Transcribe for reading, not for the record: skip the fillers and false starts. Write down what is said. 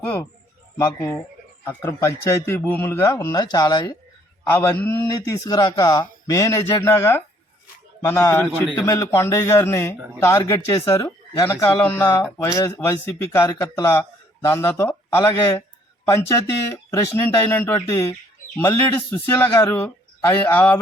మాకు అక్రమ పంచాయతీ భూములుగా ఉన్నాయి చాలా. అవన్నీ తీసుకురాక మెయిన్ ఎజెండాగా మన చిట్టుమెల్లి కొండయ్య గారిని టార్గెట్ చేశారు వెనకాల ఉన్న వైసీపీ కార్యకర్తల దందాతో. అలాగే పంచాయతీ ప్రెసిడెంట్ అయినటువంటి మల్లిడి సుశీల గారు.